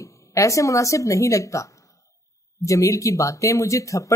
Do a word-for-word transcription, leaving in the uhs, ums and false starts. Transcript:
ऐसे मुनासिब नहीं लगता। जमील की बातें मुझे थप्पड़।